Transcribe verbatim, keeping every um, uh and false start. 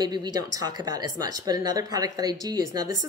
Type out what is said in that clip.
Maybe we don't talk about as much, but another product that I do use. Now this is